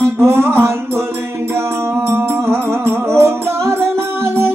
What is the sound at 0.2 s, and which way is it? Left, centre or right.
Music, right.